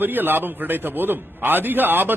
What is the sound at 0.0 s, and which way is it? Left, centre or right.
A man's voice, right.